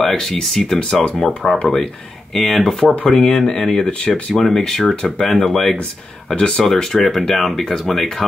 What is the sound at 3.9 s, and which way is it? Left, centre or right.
Speech, left.